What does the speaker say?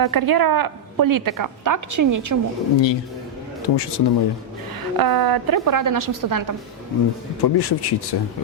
Кар'єра політика, так чи ні? Чому? Ні, тому що це не моє. Три поради нашим студентам. Побільше вчіться.